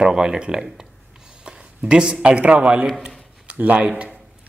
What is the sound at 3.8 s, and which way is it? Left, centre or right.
Speech, right.